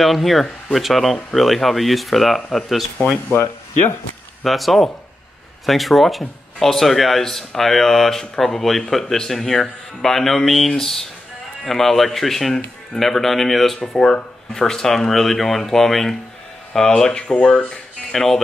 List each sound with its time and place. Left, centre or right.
0.0 s speech: centre
4.5 s speech: centre
17.6 s speech: centre